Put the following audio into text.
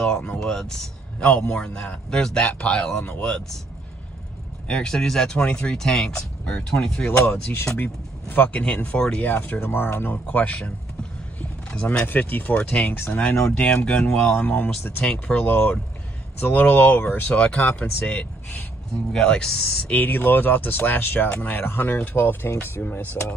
Out in the woods. Oh, more than that. There's that pile on the woods. Eric said he's at 23 tanks, or 23 loads. He should be fucking hitting 40 after tomorrow, no question. Because I'm at 54 tanks, and I know damn good and well I'm almost a tank per load. It's a little over, so I compensate. I think we got like 80 loads off this last job, and I had 112 tanks through myself.